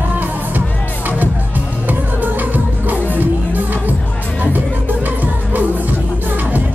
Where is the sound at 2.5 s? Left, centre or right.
Right.